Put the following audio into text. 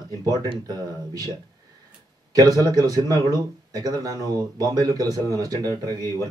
Important ವಿಷಯ. ಕೆಲವು ಸಲ ಕೆಲವು ಸಿನಿಮಾಗಳು, ಯಾಕಂದರೆ ನಾನು ಬಾಂಬೆಲೂ ಕೆಲವು ಸಲ ನಾನು ಅಸಿಸ್ಟೆಂಟ್ ಡೈರೆಕ್ಟರ್ ಆಗಿ ವರ್ಕ್.